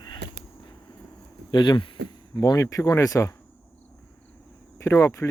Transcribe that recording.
요즘 몸이 피곤해서 피로가 풀리.